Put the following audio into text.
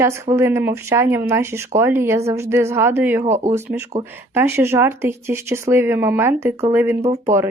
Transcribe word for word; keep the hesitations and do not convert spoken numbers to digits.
Час хвилини мовчання в нашій школі я завжди згадую його усмішку, наші жарти й ті щасливі моменти, коли він був поруч.